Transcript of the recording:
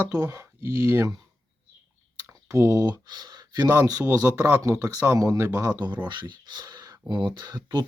І по фінансово затратно так само небагато грошей. От. Тут.